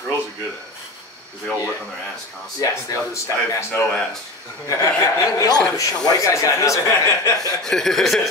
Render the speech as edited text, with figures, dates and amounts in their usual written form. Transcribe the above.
Girls are good at it because they all work on their ass constantly. Yes, they all do I have no ass. We all have a White guys got nothing.